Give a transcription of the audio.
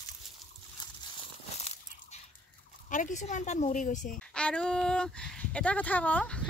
আৰু কিছুমান পাত মৰি গৈছে। আৰু এটা কথা কওঁ।